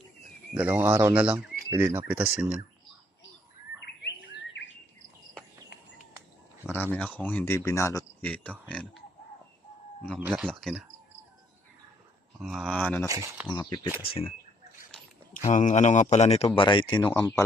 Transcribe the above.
2 araw na lang, pwede na pitasin yan. Marami akong hindi binalot dito. Ayan. Mga malalaki na. Mga ano na to, mga pipitasin na. Ang ano nga pala nito, variety ng ampalaya.